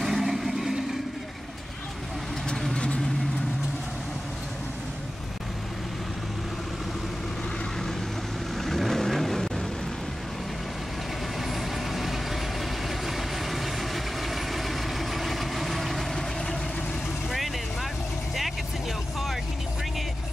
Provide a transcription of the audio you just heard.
Brandon, my jacket's in your car. Can you bring it?